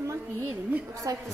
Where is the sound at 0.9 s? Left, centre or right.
Right.